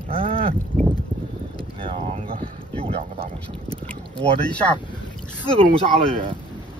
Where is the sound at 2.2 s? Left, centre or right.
Right.